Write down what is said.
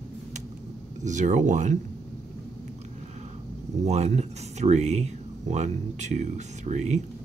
0, 1, 1, 3, 1, 2, 3.